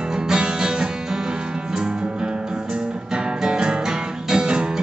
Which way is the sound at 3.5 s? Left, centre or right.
Right.